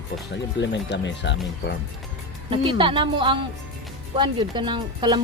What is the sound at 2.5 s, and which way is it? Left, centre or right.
Speech, centre.